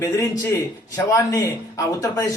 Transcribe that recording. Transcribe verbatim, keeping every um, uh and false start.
బెదిరించి శవాన్ని ఆ ఉత్తరప్రదేశ్.